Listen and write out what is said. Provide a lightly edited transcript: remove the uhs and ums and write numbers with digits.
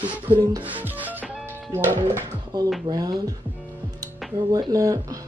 Just putting water all around or whatnot.